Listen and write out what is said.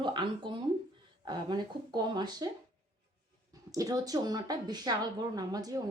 Uncommon, মানে খুব কম আসে। এটা হচ্ছে ওড়নাটা, বিশাল বড় নামাজি।